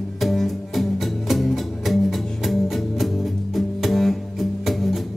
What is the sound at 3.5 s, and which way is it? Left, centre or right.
Music, centre.